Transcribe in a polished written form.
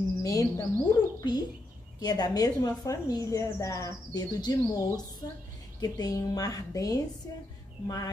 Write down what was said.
Menta murupi, que é da mesma família da dedo de moça, que tem uma ardência,